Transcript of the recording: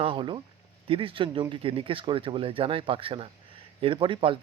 হলেও 30 জন জঙ্গিকে নিকেশ করেছে বলে জানায় পাকসেনা। এরপরই পাল্টা।